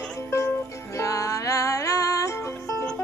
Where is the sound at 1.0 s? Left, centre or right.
Left.